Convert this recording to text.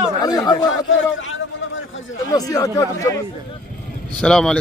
علي واحد النصيحة كاتب. السلام عليكم.